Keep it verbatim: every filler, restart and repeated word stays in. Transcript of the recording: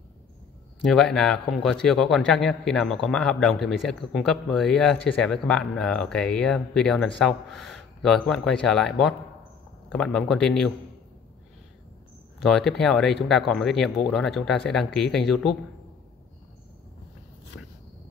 Như vậy là không có chưa có contract nhé. Khi nào mà có mã hợp đồng thì mình sẽ cung cấp với chia sẻ với các bạn ở cái video lần sau. Rồi các bạn quay trở lại bot, các bạn bấm continue. Rồi tiếp theo ở đây chúng ta còn một cái nhiệm vụ, đó là chúng ta sẽ đăng ký kênh YouTube.